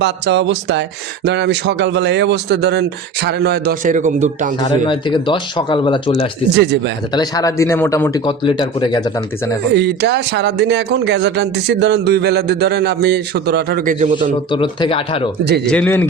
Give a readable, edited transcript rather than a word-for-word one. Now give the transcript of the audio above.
বাচ্চা অবস্থায় ধরেন আমি সকালবেলা এই অবস্থায় ধরেন 9.5 10 এরকম দুধ টানতেছি। 9.5 থেকে 10 সকালবেলা চলে আসতেছে। জি জি ভাই। আচ্ছা, তাহলে সারাদিনে মোটামুটি কত লিটার করে গেজা টানতেছেন এখন? এইটা সারাদিনে এখন গেজা টানতেছি ধরেন দুই বেলাতে ধরেন আমি 17-18 কেজি মতন। 17 থেকে 18। জি। জেনুইন।